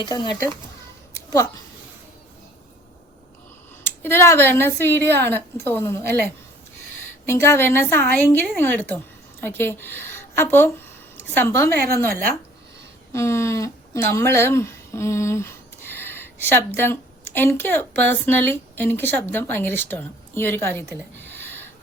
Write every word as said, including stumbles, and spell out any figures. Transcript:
അങ്ങോട്ട് പോവാം. ഇതൊരു അവയർനെസ് വീഡിയോ ആണ് തോന്നുന്നു, അല്ലേ? നിങ്ങൾക്ക് അവയർനെസ് ആയെങ്കിൽ നിങ്ങൾ എടുത്തോ. ഓക്കെ, അപ്പോൾ സംഭവം വേറെ ഒന്നുമല്ല. നമ്മൾ ശബ്ദം, എനിക്ക് പേഴ്സണലി എനിക്ക് ശബ്ദം ഭയങ്കര ഇഷ്ടമാണ് ഈ ഒരു കാര്യത്തിൽ.